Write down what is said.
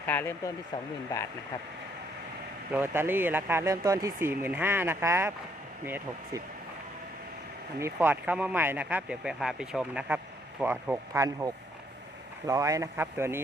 คาเริ่มต้นที่ 20,000 บาทนะครับ โรตารี่ราคาเริ่มต้นที่ 45,000นะครับ เมตร60มีฟอร์ดเข้ามาใหม่นะครับ เดี๋ยวไปพาไปชมนะครับฟอร์ด6,600นะครับ ตัวนี้